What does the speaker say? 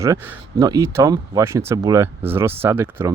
No i tą właśnie cebulę z rozsady, którą